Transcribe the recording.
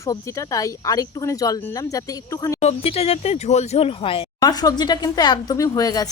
সবজিটা, তাই আর একটুখানি জল নিলাম যাতে একটুখানি সবজিটা যাতে ঝোল ঝোল হয়। আমার সবজিটা কিন্তু একদমই হয়ে গেছে।